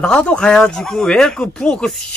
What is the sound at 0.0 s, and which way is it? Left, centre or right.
Speech, centre.